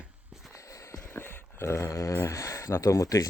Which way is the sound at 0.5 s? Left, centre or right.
Left.